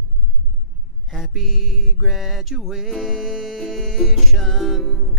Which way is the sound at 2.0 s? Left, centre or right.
Centre.